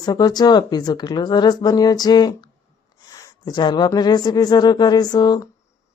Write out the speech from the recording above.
શકો છો, આ પીઝો કેટલો સરસ બન્યો છે. તો ચાલો, આપણે રેસીપી શરૂ કરીશું.